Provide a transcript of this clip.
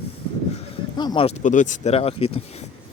А можете подивитися, дерева квітнуть.